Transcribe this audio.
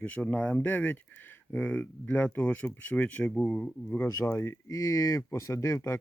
Що на М9 для того, щоб швидше був врожай, і посадив так.